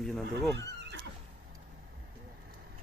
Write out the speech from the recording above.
На дорогу.